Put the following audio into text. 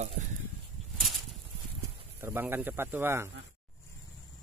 Terbangkan cepat tuh, Bang.